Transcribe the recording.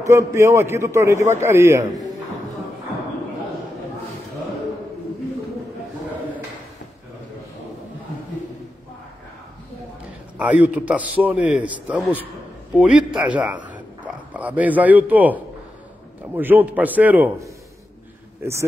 Campeão aqui do torneio de vacaria. Ailton Tassoni, estamos por Ita já. Parabéns, Ailton. Tamo junto, parceiro. Esse